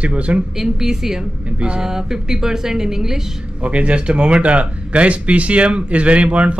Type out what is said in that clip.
60% in PCM. In PCM. 50% in English. Okay, just a moment. Guys, PCM is very important.